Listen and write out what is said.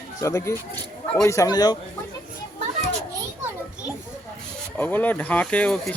চ দেখি, ওই সামনে যাও। ওগুলো ঢাকে ও কি।